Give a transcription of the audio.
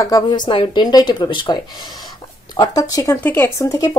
আজ্ঞাবহ স্নায়ুর ডেন্ড্রাইটে প্রবেশ করে, অর্থাৎ সেখান থেকে অ্যাক্সন থেকে।